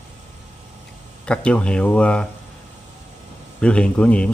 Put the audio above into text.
Các dấu hiệu biểu hiện của nhiễm.